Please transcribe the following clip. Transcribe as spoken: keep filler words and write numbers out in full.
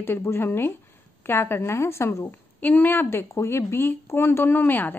त्रिभुज हमने क्या करना है, समरूप। इनमें आप देखो ये बी कोण दोनों में आ रहा है।